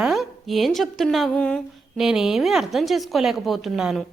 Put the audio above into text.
ఏం చెప్తున్నావు? నేనేమీ అర్థం చేసుకోలేకపోతున్నాను.